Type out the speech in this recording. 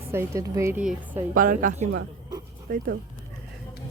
Excited, very excited. পাড়ার কাকিমা, তাই তো?